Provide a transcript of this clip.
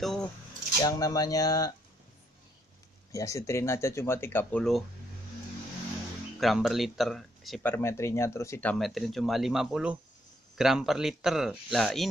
Itu yang namanya ya citrin aja cuma 30 gram per liter sipermetrinya, terus sidametrin cuma 50 gram per liter. Lah.